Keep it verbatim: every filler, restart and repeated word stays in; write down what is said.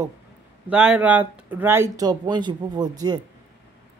That write up when she put for there.